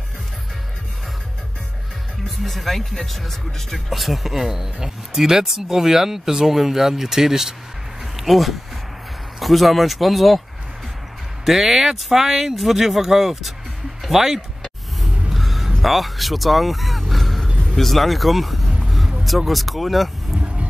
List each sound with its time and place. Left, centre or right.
2.4 s speech: centre
8.2 s speech: centre
11.4 s speech: centre
14.0 s a sound: centre
15.3 s music: centre
15.8 s speech: centre
18.8 s vehicle: centre
19.2 s speech: centre
20.3 s vehicle: right